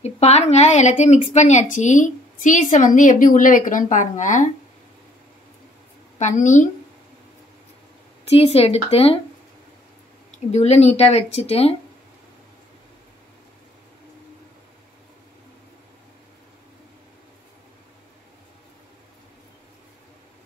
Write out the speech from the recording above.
இப்போ பாருங்க, எல்லாத்தையும் மிக்ஸ் பண்ணியாச்சு. சீஸை வந்து எப்படி உள்ளே வைக்கிறோன்னு பாருங்க. பண்ணி சீஸ் எடுத்து இப்படி உள்ள நீட்டாக வச்சுட்டு.